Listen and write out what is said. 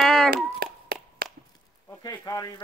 Okay, Connor, you